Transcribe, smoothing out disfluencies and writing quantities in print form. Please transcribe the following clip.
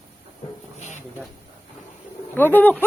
Bobo mo.